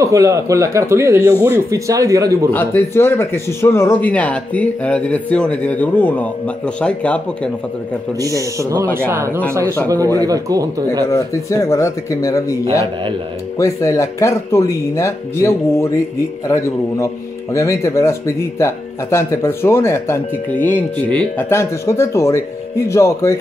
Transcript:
Con la cartolina degli auguri ufficiali di Radio Bruno. Attenzione perché si sono rovinati nella direzione di Radio Bruno, ma lo sai capo che hanno fatto le cartoline che sono da pagare? Non lo sa, io so quando gli arriva il conto. Ecco, allora, attenzione, guardate che meraviglia. È bella, eh. Questa è la cartolina di auguri di Radio Bruno. Ovviamente verrà spedita a tante persone, a tanti clienti, a tanti ascoltatori. Il gioco è